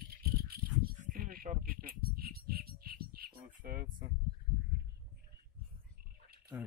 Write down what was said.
4 карпика получается. Так.